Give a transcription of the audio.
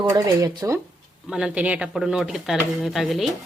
కూడా వేయచ్చు, మనం తినేటప్పుడు నోటికి తగిలి.